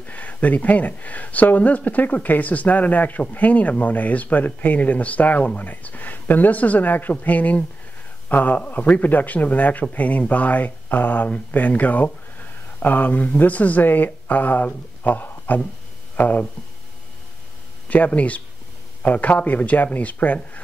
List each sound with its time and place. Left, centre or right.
0.0 s a man's voice: left
17.8 s a man's voice: left